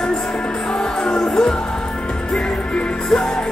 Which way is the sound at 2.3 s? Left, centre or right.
Left.